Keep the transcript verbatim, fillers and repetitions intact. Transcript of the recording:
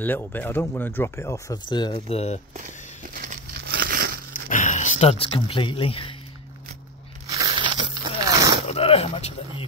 A little bit. I don't want to drop it off of the, the studs completely. I don't know how much of that you